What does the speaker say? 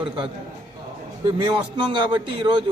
కాదు. మేము వస్తున్నాం కాబట్టి ఈరోజు.